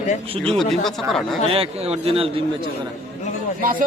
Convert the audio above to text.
সূর্যমুখী। ডিম বাচ্চা করা না? এক অরিজিনাল ডিম বেচা করা।